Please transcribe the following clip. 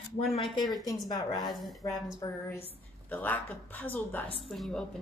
One of my favorite things about Ravensburger is the lack of puzzle dust when you open.